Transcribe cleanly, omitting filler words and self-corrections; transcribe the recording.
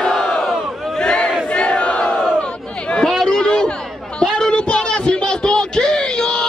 Barulho, barulho para cima, Toquinho!